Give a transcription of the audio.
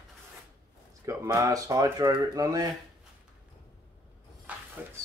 It's got Marshydro written on there. Let's